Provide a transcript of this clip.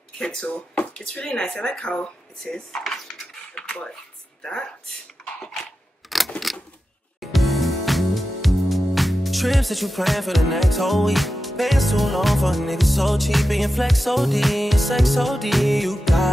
Kettle. It's really nice. I like how it is. I bought that. Trips that you plan for the next whole week. Bands too long for a nigga so cheap. Being flex OD, sex OD, you got.